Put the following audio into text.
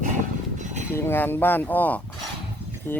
ทีมงานบ้านอ้อ ที